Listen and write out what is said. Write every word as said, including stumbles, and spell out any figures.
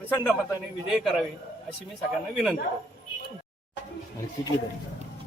प्रचंड मताने विजयी करावे अशी मी सगळ्यांना विनंती करतो.